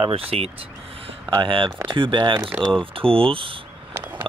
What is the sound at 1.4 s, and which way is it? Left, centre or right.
Speech, right.